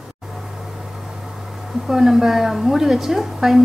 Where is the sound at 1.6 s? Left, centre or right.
Centre.